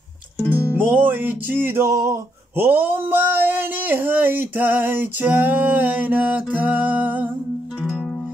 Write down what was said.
もう一度お前に会いたいチャイナタウン。